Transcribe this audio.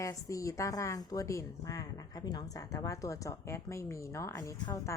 84 ตารางตัวเด่นมานะคะ พี่น้องจ๋าแต่ว่าตัวเจาะแอดไม่มีเนาะอันนี้เข้าตา